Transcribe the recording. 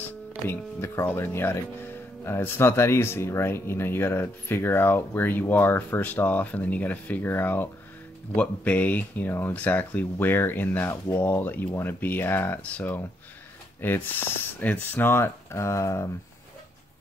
Being the crawler in the attic. It's not that easy, right? You know, you got to figure out where you are first off, and then you got to figure out what bay, you know, exactly where in that wall that you want to be at. So it's not.